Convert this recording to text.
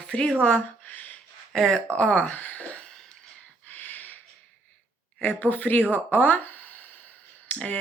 Фріго А. По Фріго А.